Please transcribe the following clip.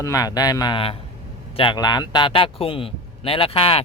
ต้นหมากได้มา จากร้านตาต้าคุงในราคา